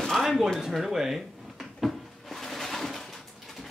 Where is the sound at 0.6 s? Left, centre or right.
Centre.